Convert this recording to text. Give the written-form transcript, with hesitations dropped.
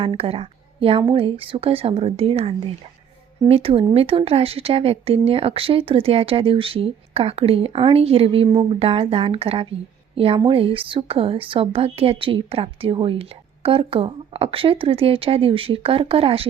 करा, यामुळे सुख समृद्धी नांदेल. मिथुन. मिथुन राशीच्या व्यक्तींनी अक्षय तृतीयाच्या दिवशी काकडी आणि हिरवी मूग डाळ दान करावी, यामुळे सुख सौभाग्याची प्राप्ती होईल. कर्क. अक्षय तृतीयेच्या दिवशी कर्क राशी.